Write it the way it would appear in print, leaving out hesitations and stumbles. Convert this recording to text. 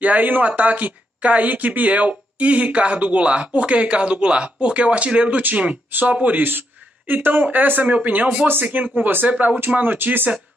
E aí no ataque, Kaique Biel e Ricardo Goulart. Por que Ricardo Goulart? Porque é o artilheiro do time, só por isso. Então, essa é a minha opinião. Vou seguindo com você para a última notícia.